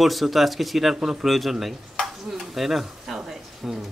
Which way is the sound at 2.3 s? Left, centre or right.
Centre.